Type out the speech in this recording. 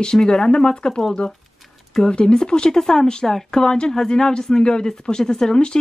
İşimi gören de matkap oldu. Gövdemizi poşete sarmışlar. Kıvancın hazine avcısının gövdesi poşete sarılmış.